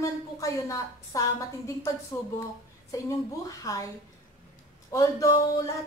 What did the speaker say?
Man po kayo na sa matinding pagsubok sa inyong buhay, although lahat